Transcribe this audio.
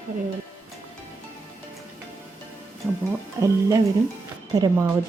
അപ്പോൾ എല്ലാവരും പരമാവധി.